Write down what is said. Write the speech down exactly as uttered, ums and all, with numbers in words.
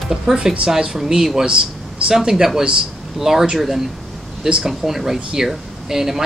The perfect size for me was something that was larger than this component right here, and in my